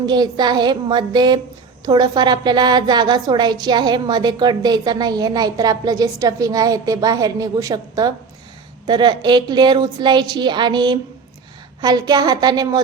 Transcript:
घ्यायचं आहे. मध्ये थोडंफार आपल्याला जागा सोडायची आहे, मध्ये कट द्यायचा नाही आहे, नाहीतर आपलं जे स्टफिंग आहे ते बाहेर निघू शकतं. तर एक लेअर उचलायची आणि हलक्या हाताने.